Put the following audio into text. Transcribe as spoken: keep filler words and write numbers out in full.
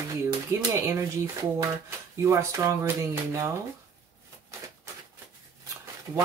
You. Give me an energy for you are stronger than you know.